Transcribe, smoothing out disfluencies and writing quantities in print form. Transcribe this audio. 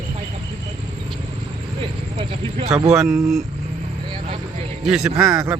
ขบวน 25 ครับ